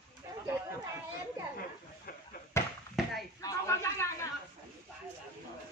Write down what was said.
Cái gì cũng là em chứ. Đây.